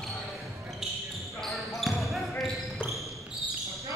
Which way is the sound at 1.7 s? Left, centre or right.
Centre.